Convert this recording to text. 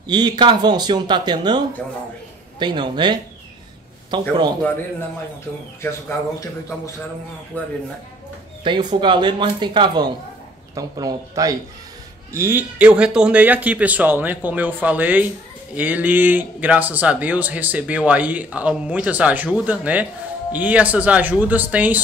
E carvão, o senhor não tá tendo não? Tem não. Tem não, né? Então pronto. tem Um fogareiro, né? Mas não tem um. Se o carvão, tem feito almoçar um fogareiro, né? Tem o fogaleiro, mas não tem carvão. Então pronto, tá aí. E eu retornei aqui, pessoal, né? Como eu falei, ele, graças a Deus, recebeu aí muitas ajudas, né? E essas ajudas têm